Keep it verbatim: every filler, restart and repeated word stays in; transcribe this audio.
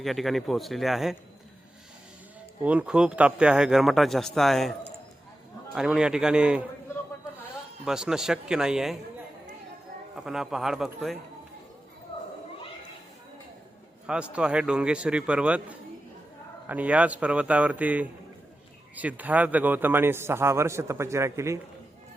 या ठिकाणी पोहोचलेले आहे. ऊन खूप तापते आहे, गरमाटा जास्त आहे आणि म्हणून या ठिकाणी बसणं शक्य नाही आहे. आपण हा पहाड बघतोय. हाच तो आहे डोंगेश्वरी पर्वत आणि याच पर्वतावरती सिद्धार्थ गौतमाने सहा वर्ष तपश्चर्या केली.